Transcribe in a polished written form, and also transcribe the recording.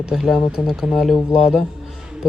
Глянути на каналі у Влада.